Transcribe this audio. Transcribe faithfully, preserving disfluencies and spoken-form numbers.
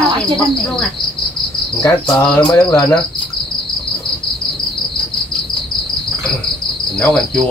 Mềm bụp luôn à. Cá tơ nó mới đứng lên đó. Mình nấu canh chua.